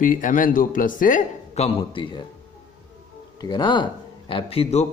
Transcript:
Mn2+ से कम होती है, ठीक है ना। Fe2+